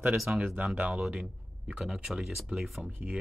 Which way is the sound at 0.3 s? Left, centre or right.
Right.